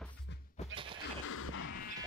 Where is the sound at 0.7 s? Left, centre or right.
Centre.